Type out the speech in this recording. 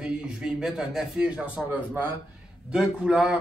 Je vais y mettre une affiche dans son logement de couleur.